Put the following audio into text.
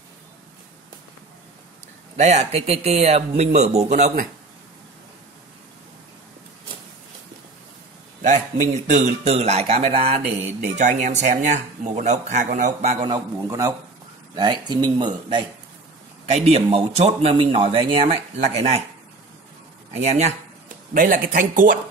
Đây là cái mình mở 4 con ốc này. Đây, mình từ từ lại camera để cho anh em xem nhá. Một con ốc, hai con ốc, ba con ốc, bốn con ốc. Đấy, thì mình mở đây. Cái điểm mấu chốt mà mình nói với anh em ấy là cái này. Anh em nhá. Đây là cái thanh cuộn.